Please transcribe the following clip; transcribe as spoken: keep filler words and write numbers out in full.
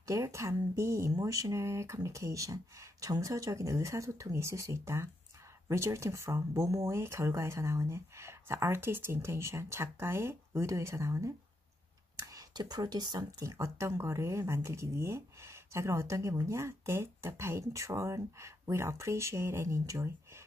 There can be emotional communication. 정서적인 의사소통이 있을 수 있다. Resulting from, 뭐뭐의 결과에서 나오는. 그래서 artist intention, 작가의 의도에서 나오는. To produce something, 어떤 거를 만들기 위해. 자, 그럼 어떤 게 뭐냐? That the patron will appreciate and enjoy.